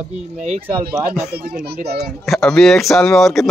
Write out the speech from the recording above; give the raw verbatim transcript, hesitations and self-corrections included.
अभी मैं एक साल बाद माता जी के मंदिर आया हूँ। अभी एक साल में और कितना।